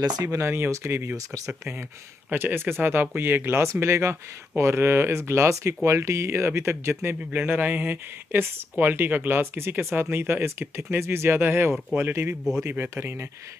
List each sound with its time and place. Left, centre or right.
0.0 s speech: right
2.3 s speech: right